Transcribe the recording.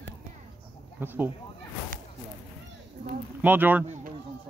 That's full. Come on, Jordan.